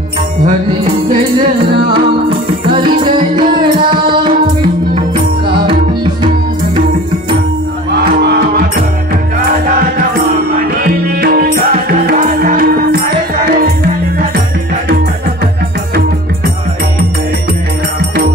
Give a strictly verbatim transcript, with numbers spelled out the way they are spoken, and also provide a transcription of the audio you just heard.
Hari Jai Jai Ram, Hari Jai Jai Ram, Krishna Ram Krishna.